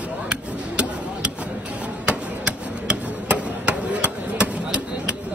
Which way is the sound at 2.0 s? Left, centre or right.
Right.